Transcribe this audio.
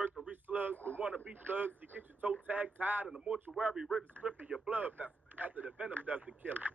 Mercury slugs, but wanna be thugs. You get your toe tag tied in the mortuary river strip of your blood vessel after the venom does the killing.